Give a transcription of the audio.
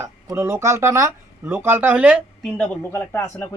কোনো লোকালটা না, লোকালটা হলে 3 ডাবল। লোকাল একটা আছে না?